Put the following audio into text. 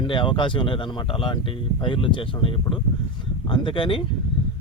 అవకాశం లేదనమాట. అలాంటి పైర్లు చేస్తున్నాయి ఇప్పుడు. అందుకని.